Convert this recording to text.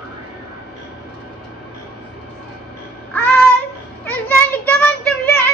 اسناني كمان.